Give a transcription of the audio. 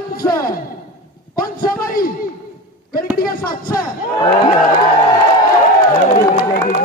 500 भाई, करी के 700।